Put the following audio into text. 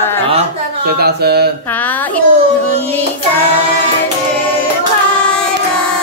好，最大声。好，祝你生日快乐。